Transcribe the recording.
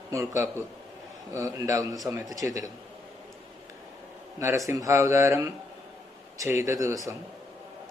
മുഴുക്കാപ്പ് ഉണ്ടാകുന്ന സമയത്ത് ചെയ്തിരുന്നു. നരസിംഹാവതാരം ചെയ്ത ദിവസം.